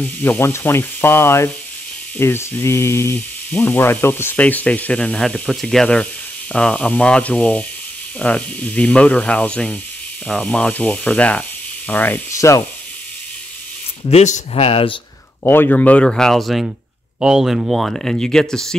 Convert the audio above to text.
Yeah, 125 is the one where I built the space station and had to put together a module, the motor housing module for that. All right, so this has all your motor housing all in one, and you get to see.